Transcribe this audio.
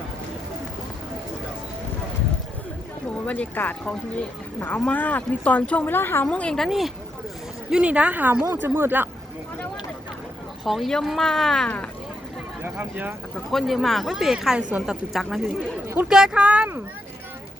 โอ้บรรยากาศของที่นี่หนาวมากนี่ตอนช่วงเวลา5 โมงเองนะนี่ อยู่นี่นะ5 โมงจะมืดแล้ว ของเยอะมาก แต่คนเยอะมากไม่เปใครสวนจตุจักรนะพี่คุณเกยคำ